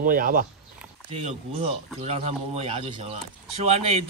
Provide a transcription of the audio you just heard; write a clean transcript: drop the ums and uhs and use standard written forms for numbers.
磨牙吧。这个骨头就让它磨磨牙就行了。吃完这一。